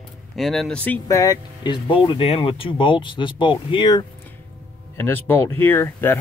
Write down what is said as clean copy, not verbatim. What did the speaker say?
And then the seat back is bolted in with two bolts, this bolt here and this bolt here. That